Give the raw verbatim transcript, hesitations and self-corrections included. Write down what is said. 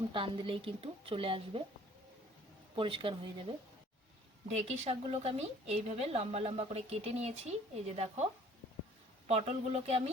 টান দিলেই কিন্তু চলে আসবে, পরিষ্কার হয়ে যাবে। ঢেঁকির শাকগুলোকে আমি এইভাবে লম্বা লম্বা করে কেটে নিয়েছি। এই যে দেখো, পটলগুলোকে আমি।